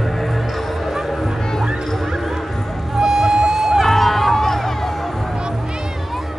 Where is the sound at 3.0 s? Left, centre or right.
Centre.